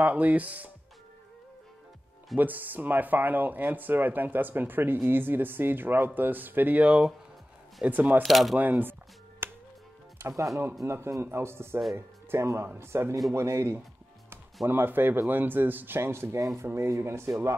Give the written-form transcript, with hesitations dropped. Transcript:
Not least, what's my final answer? I think that's been pretty easy to see throughout this video. It's a must-have lens. I've got nothing else to say. Tamron, 70 to 180. One of my favorite lenses, changed the game for me. You're gonna see a lot